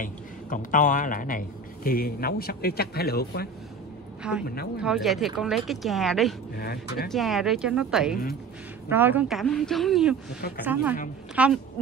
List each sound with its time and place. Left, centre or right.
0.0 s speech: left
4.2 s a woman's voice: centre
6.6 s speech: left
7.1 s speech: centre